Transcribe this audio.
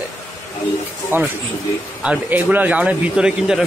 অনেক সুন্দর। আর এগুলার গাউনের ভিতরে কিন্তু একটা